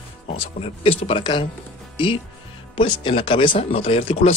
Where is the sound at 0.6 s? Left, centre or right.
Left.